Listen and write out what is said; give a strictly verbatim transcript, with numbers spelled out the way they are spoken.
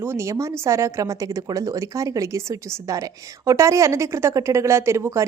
ನಿಯಮಾನುಸಾರ ಕ್ರಮ ತೆಗೆದುಕೊಳ್ಳಲು ಅಧಿಕಾರಿಗಳಿಗೆ ಸೂಚಿಸಿದ್ದಾರೆ. ಒಟ್ಟಾರೆ ಅನಧಿಕೃತ ಕಟ್ಟಡಗಳ ತೆರವು ಕಾರ್ಯ.